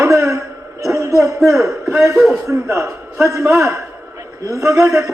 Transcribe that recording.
저는 총도 없고 칼도 없습니다. 하지만 윤석열 대통령.